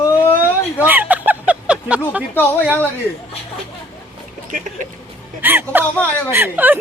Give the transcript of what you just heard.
ยเนาะ ถิ่มลูกถิ่มเต้ามาหยังล่ะนี่ ลูกก็บ่เอามาเลยบัดนี้